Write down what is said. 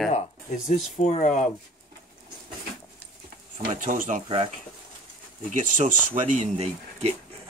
Is this for my toes don't crack? They get so sweaty and they get.